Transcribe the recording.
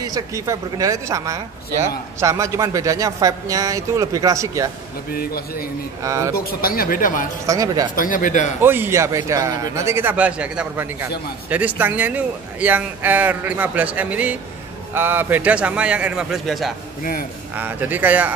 Segi vibe berkendara itu sama, ya, sama, cuman bedanya vibe-nya itu lebih klasik ya. Lebih klasik yang ini. Untuk stangnya beda, Mas. Stangnya beda? Stangnya beda. Oh iya, beda. Stangnya beda. Nanti kita bahas ya, kita perbandingkan. Siap, Mas. Jadi stangnya ini yang R15M ini beda sama yang R15 biasa. Benar. Nah, jadi kayak